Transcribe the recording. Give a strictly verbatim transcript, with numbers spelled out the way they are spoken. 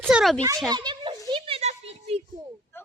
Co robicie? Nie wrócimy na filmiku.